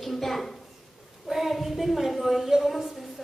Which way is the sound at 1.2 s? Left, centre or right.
Centre.